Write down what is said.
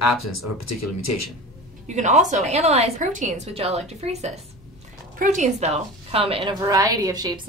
Absence of a particular mutation. You can also analyze proteins with gel electrophoresis. Proteins, though, come in a variety of shapes.